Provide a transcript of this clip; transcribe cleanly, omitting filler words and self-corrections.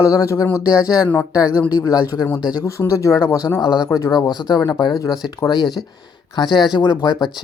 কালো দানা চোখের মধ্যে আছে আর নটটা একদম ডিপ লাল চোখের মধ্যে আছে। খুব সুন্দর জোড়াটা বসানো, আলাদা করে জোড়া বসাতে হবে না, পায়রা জোড়া সেট করাই আছে, খাঁচায় আছে বলে ভয় পাচ্ছে।